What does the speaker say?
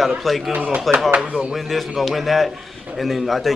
Got to play good. We're going to play hard. We're going to win this. We're going to win that. And then I think.